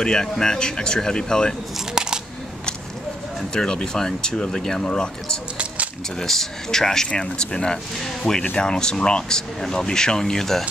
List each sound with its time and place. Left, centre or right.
0.0 s speech: centre
2.0 s camera: centre
3.3 s speech: centre